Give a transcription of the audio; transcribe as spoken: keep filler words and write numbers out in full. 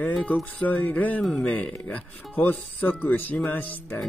国際連盟が発足しました。